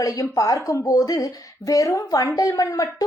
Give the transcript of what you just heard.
பார்க்கும்போது வெறும் வண்டல் மண் மட்டும்.